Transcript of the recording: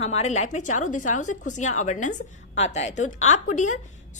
हमारे लाइफ में चारों दिशाओं से खुशियां, अबंडेंस आता है। तो आपको डियर।